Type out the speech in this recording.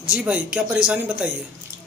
जी भाई, क्या परेशानी बताइए।